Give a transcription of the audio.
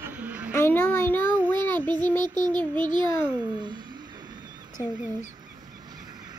I know, when I'm busy making a video. So guys.